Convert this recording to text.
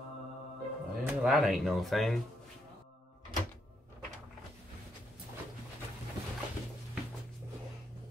Well, that ain't no thing.